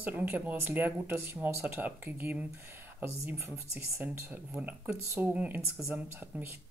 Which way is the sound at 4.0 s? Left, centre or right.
Right.